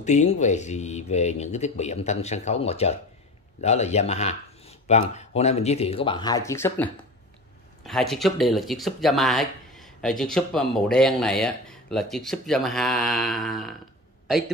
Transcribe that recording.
Tiếng về gì, về những cái thiết bị âm thanh sân khấu ngoài trời, đó là Yamaha. Vâng, hôm nay mình giới thiệu các bạn hai chiếc sub này. Hai chiếc sub đây là chiếc sub Yamaha ấy. Chiếc sub màu đen này á, là chiếc sub Yamaha.